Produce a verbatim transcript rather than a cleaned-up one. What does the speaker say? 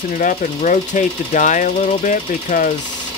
It up and rotate the die a little bit because